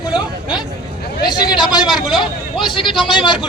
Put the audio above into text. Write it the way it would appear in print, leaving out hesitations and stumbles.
ఎస్సీకి 70 మార్కులు, ఓసీకి 90 మార్కులు.